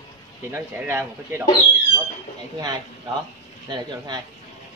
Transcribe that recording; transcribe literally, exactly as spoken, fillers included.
Thì nó sẽ ra một cái chế độ bóp nhảy thứ hai. Đó, đây là chế độ thứ hai.